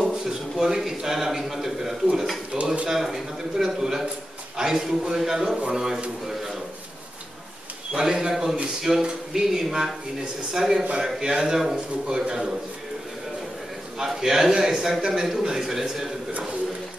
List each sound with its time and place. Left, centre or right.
0.0 s a man's voice: centre
2.5 s speech: right
2.9 s a man's voice: centre
7.9 s a man's voice: centre
8.9 s a man's voice: centre
13.9 s a man's voice: centre